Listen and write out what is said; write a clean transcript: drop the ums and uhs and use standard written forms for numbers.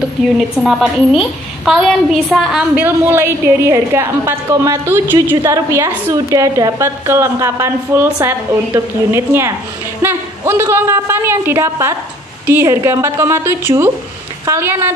Untuk unit senapan ini kalian bisa ambil mulai dari harga 4,7 juta rupiah sudah dapat kelengkapan full set untuk unitnya. Nah, untuk kelengkapan yang didapat di harga 4,7, kalian